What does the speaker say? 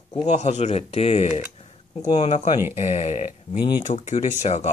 ここが外れて、ここの中に、ミニ特急列車が。